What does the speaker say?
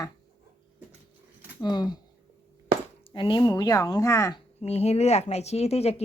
อันนี้หมูหยองค่ะ มีให้เลือกไหนชี้ที่จะกิน